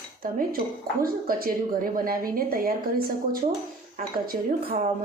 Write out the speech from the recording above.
તમે ચોખ્ખું જ કચેરિયું ઘરે બનાવીને તૈયાર કરી શકો છો. આ કચેરિયું ખાવામાં.